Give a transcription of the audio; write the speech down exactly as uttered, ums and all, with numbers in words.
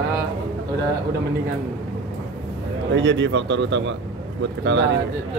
Udah udah mendingan. Tapi jadi faktor utama buat kekalahan ini.